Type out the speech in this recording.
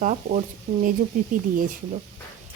Cup ওর মেজো পিপি দিয়েছিল।